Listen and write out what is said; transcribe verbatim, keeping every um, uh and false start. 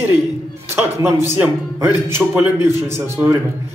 Так нам всем горячо полюбившейся в свое время.